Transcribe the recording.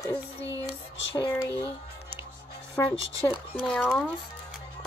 Is these cherry French tip nails.